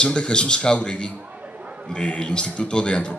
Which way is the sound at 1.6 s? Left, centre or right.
Right.